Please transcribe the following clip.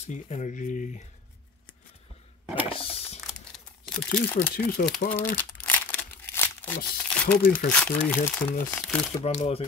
See Energy. Nice. So 2 for 2 so far. I'm hoping for 3 hits in this booster bundle. I think.